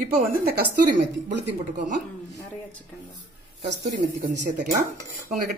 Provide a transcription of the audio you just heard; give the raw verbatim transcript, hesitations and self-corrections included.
இப்போ வந்து இந்த கஸ்தூரி மெத்தி புளுத்தி போட்டுக்கோமா, நிறைய சிக்கன் கஸ்தூரி மெத்தி கொஞ்சம் சேர்த்துக்கலாம். உங்ககிட்ட.